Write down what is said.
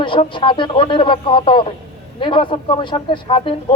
Commission স্বাধীন ও নিরপেক্ষ হতে হবে। নির্বাচন কমিশনকে স্বাধীন ও